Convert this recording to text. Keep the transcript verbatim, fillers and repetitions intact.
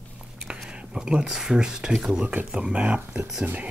But let's first take a look at the map that's in